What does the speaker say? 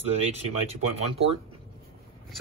The HDMI 2.1 port.